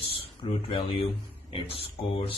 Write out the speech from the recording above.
Root value, its codes.